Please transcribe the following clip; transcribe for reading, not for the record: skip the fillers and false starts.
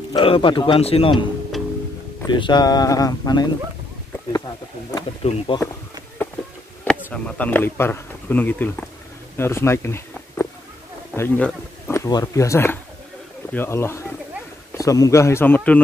Padukuhan Sinom, desa mana ini? Desa Kedungpoh, Kedungpoh, Kecamatan Nglipar, Gunung Kidul. Ini harus naik ini. Naik enggak luar biasa. Ya Allah. Semoga bisa medun.